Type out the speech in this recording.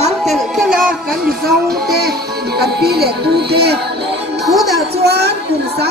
Telh telh a, kan Mizo te, kan pi leh pu te tunah chuan kum.